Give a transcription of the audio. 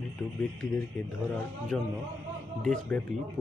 ব্যক্তিদেরকে ধরার জন্য দেশব্যাপী।